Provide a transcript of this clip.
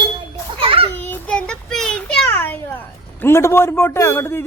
ഇങ്ങോട്ട് പോരുമ്പോട്ടെ, അങ്ങോട്ട്.